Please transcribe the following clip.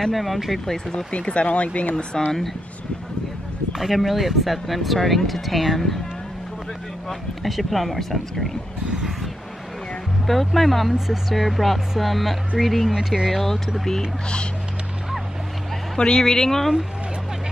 And my mom trade places with me because I don't like being in the sun. Like, I'm really upset that I'm starting to tan. I should put on more sunscreen. Yeah. Both my mom and sister brought some reading material to the beach. What are you reading, Mom?